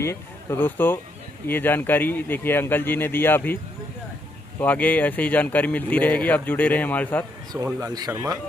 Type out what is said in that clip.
तो दोस्तों ये जानकारी देखिए अंकल जी ने दिया अभी, तो आगे ऐसे ही जानकारी मिलती रहेगी, आप जुड़े रहे हमारे साथ। सोहनलाल शर्मा।